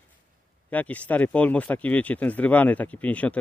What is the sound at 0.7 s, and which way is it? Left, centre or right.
Speech, centre.